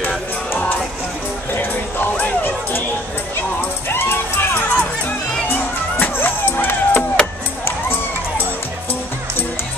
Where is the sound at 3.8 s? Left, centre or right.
Left.